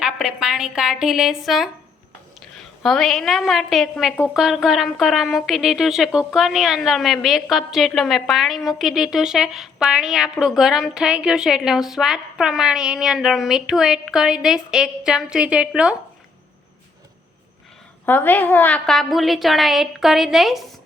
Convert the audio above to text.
આપણે પાણી કાઢી લેશું. હવે એના માટે એક મેં કુકર ગરમ કરવા મૂકી દીધું છે. કુકરની અંદર મેં 2 કપ જેટલું મેં પાણી મૂકી દીધું છે. પાણી આપણું ગરમ થઈ ગયું છે એટલે હું સ્વાદ પ્રમાણે એની અંદર મીઠું એડ કરી દઈશ, 1 ચમચી જેટલું. હવે હું આ કાબુલી ચણા એડ કરી દઈશ.